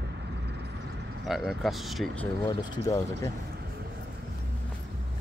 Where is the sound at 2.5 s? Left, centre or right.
Centre.